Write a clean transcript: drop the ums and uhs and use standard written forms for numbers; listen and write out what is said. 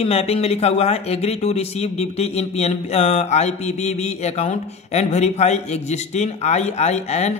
Mapping में लिखा हुआ है agree to receive DBT in IPPB account and verify existing IIN।